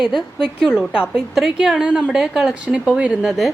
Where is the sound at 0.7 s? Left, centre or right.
Centre.